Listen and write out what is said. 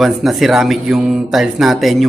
Once na ceramic yung tiles natin, yung